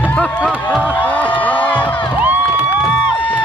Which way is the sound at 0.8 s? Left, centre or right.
Left.